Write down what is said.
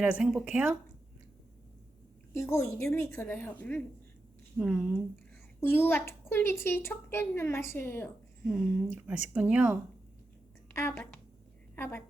라서 행복해요? 이거 이름이 그래요. 음, 우유와 초콜릿이 섞여 있는 맛이에요. 맛있군요. 아, 맞.